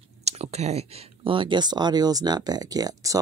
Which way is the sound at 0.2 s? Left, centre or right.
Right.